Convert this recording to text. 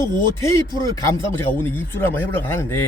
테이프를 감싸고 제가 오늘 입수를 한번 해보려고 하는데.